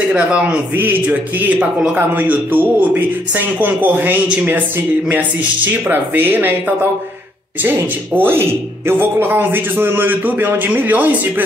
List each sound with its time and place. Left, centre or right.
0.1 s a man's voice: centre
7.6 s speech: right